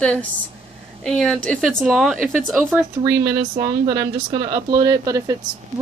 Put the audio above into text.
This. And if it's long, if it's over 3 minutes long, then I'm just going to upload it, but if it's